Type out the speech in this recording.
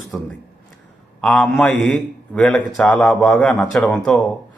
ఆ అమ్మాయి వీళ్ళకి చాలా బాగా నచ్చడంతో.